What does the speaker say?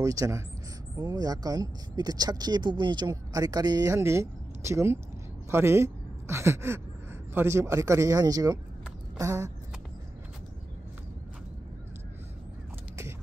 있잖아. 약간 밑에 차키 부분이 좀 아리까리한디 지금 발이 지금 아리까리하니 지금. 아. 오케이.